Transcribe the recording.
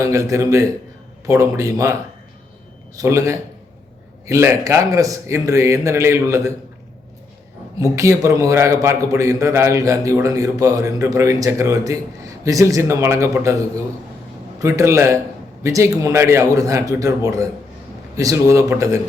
திரும்பி போட முடியுமா சொல்லுங்கள்? இல்லை, காங்கிரஸ் இன்று எந்த நிலையில் உள்ளது? முக்கிய பிரமுகராக பார்க்கப்படுகின்ற ராகுல் காந்தியுடன் இருப்பவர் என்று பிரவீன் சக்கரவர்த்தி விசில் சின்னம் வழங்கப்பட்டதுக்கு ட்விட்டரில் விஜய்க்கு முன்னாடி அவர் தான் ட்விட்டர் போடுறார், விசில் ஊதப்பட்டது என்று.